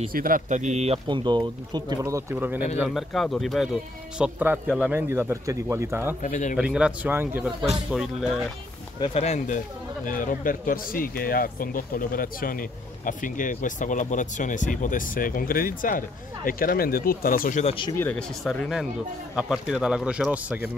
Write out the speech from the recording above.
Si tratta di appunto tutti i prodotti provenienti dal mercato, ripeto, sottratti alla vendita perché di qualità. Ringrazio anche per questo il referente Roberto Arsì, che ha condotto le operazioni affinché questa collaborazione si potesse concretizzare, e chiaramente tutta la società civile che si sta riunendo a partire dalla Croce Rossa che